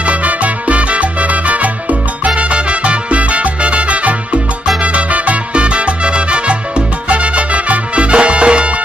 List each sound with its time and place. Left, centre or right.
0.0 s salsa music: right
7.1 s music: right